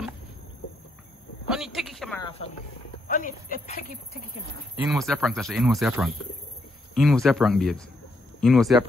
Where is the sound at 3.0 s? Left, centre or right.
Left.